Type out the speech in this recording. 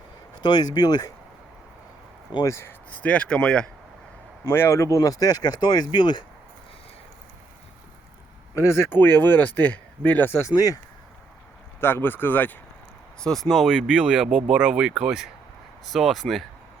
Хто із білих, ось стежка моя, моя улюблена стежка, хто із білих ризикує вирости біля сосни, так би сказати, сосновий білий або боровик, ось сосни.